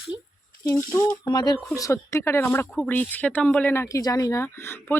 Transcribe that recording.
কিন্তু আমাদের খুব সত্যিকারের আমরা খুব রিচ খেতাম বলে নাকি জানি না।